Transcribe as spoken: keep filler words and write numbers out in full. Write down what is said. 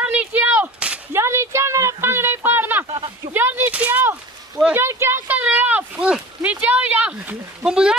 नीचे आओ यार, नीचे आओ, मेरा पंग नहीं फाड़ना यार, नीचे आओ यार, क्या कर रहे हो आप? नीचे आओ यार। मुझे।